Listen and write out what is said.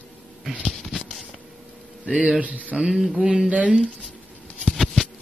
There's the sun going down.